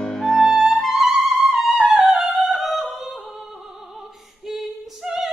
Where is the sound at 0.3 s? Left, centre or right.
Centre.